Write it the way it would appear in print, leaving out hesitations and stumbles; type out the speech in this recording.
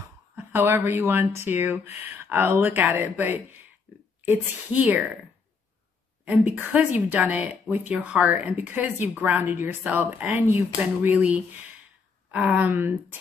However you want to look at it, but it's here. And because you've done it with your heart and because you've grounded yourself and you've been really